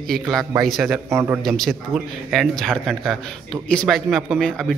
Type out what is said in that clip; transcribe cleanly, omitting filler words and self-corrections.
1,22,000 on road Jamshedpur and Jharkhand का। तो इस बाइक में आपको मैं अभी